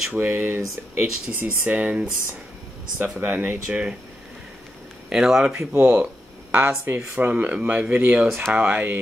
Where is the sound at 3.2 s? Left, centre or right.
Right.